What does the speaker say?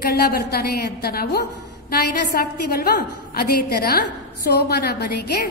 ಕಳ್ಳ ಬರ್ತಾನೆ ಅಂತ ನಾವು ನಾಯಿನ ಸಾಕ್ತೀವಲ್ವಾ, ಅದೇ ತರ ಸೋಮನ ಮನೆಗೆ.